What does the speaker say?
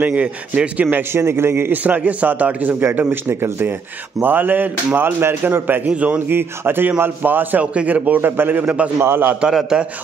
निकलेंगे, लेडीज़ की मैक्सियाँ निकलेंगी, इस तरह के 7-8 किस्म के आइटम मिक्स निकलते हैं। माल है, माल अमेरिकन और पैकिंग जोन की। अच्छा, ये माल पास है, ओके की रिपोर्ट है, पहले भी अपने पास माल आता रहता है।